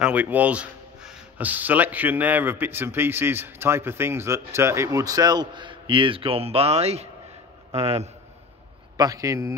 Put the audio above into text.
How it was. A selection there of bits and pieces, type of things that it would sell years gone by. Back in